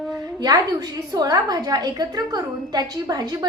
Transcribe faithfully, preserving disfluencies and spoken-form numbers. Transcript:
या दिवशी सोळा भाज्या एकत्र करून त्याची भाजी.